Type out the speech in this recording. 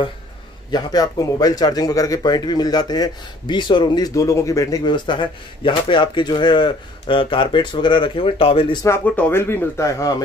यहाँ पे आपको मोबाइल चार्जिंग वगैरह के पॉइंट भी मिल जाते हैं। 20 और 19 दो लोगों की बैठने की व्यवस्था है। यहाँ पे आपके जो है कारपेट्स वगैरह रखे हुए, टॉवेल, इसमें आपको टॉवेल भी मिलता है। हाँ, मैं